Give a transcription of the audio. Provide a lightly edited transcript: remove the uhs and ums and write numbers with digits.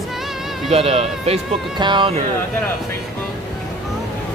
You got a Facebook account or? Yeah, I got a Facebook.